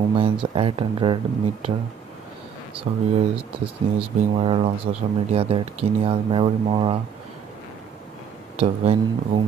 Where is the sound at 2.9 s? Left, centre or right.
Right.